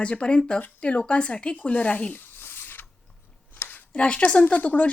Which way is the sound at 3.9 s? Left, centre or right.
Left.